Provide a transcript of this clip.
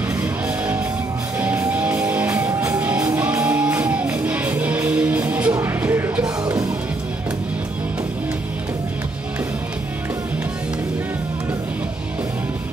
Here goes.